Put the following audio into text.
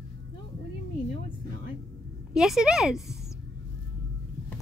No, what do you mean? No, it's not. Yes, it is.